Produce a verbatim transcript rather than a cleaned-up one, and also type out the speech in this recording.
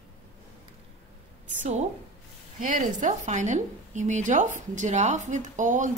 So here is the final image of giraffe with all